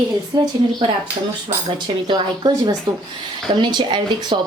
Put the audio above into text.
Health સેવા channel પર આપ સૌનું સ્વાગત છે. મિત્રો, આ એક જ વસ્તુ તમને જે આયુર્વેદિક શોપ.